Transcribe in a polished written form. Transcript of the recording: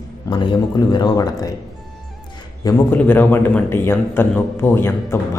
మన ఎముకలు విరవబడతాయి. ఎముకలు విరవబడడం అంటే ఎంత నొప్పో, ఎంత.